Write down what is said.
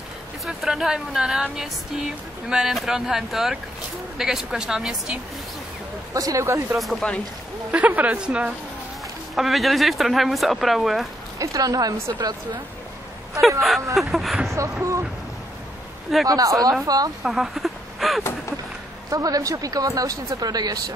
Teď jsme v Trondheimu na náměstí jménem Trondheim Torg. Degeš, ukaž náměstí. Počkej, neukážu to rozkopaný. Proč ne? Aby viděli, že i v Trondheimu se opravuje. I v Trondheimu se pracuje. Tady máme sochu pana jako psa, Olafa. Aha. To budeme šopíkovat naušnice pro Degeše.